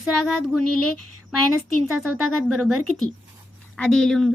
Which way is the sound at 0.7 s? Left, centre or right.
Right.